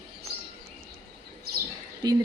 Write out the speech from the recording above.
3.